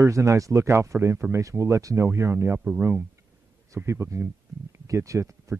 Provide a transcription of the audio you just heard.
Thursday nights, look out for the information. We'll let you know here on the Upper Room so people can get you for